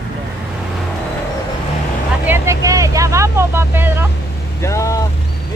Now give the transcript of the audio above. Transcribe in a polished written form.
Así es de que ya vamos, va Pedro. Ya.